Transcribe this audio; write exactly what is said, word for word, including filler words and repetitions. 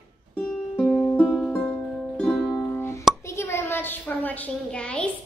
Thank you very much for watching, guys.